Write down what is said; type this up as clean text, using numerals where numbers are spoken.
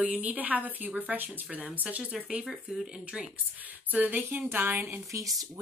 You need to have a few refreshments for them, such as their favorite food and drinks, so that they can dine and feast.